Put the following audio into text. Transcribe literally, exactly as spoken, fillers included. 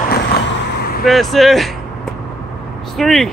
Trece. Three.